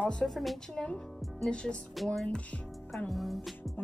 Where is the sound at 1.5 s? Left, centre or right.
Centre.